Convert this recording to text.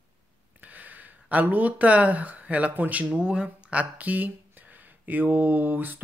A luta, ela continua aqui. Eu estou